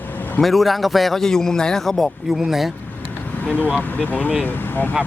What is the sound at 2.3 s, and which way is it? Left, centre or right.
Speech, centre.